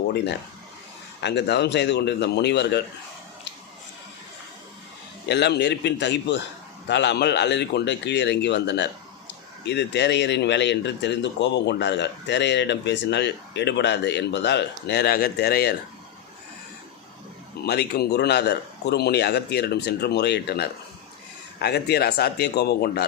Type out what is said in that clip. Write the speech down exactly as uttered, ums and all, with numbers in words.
ஓடின. அங்கு தவம் செய்து கொண்டிருந்த முனிவர்கள் எல்லாம் நெருப்பின் தகிப்பு தாழாமல் அலறிக்கொண்டு கீழிறங்கி வந்தனர். இது தேரையரின் வேலை என்று தெரிந்து கோபம் கொண்டார்கள். தேரையரிடம் பேசினால் எடுபடாது என்பதால் நேராக தேரையர் மதிக்கும் குருநாதர் குறுமுனி அகத்தியரிடம் சென்று முறையிட்டனர். அகத்தியர் அசாத்திய கோபம் கொண்டார்.